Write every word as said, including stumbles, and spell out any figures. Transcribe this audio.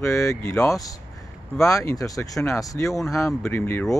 گیلاس و intersection اصلی اون هم Brimley Road.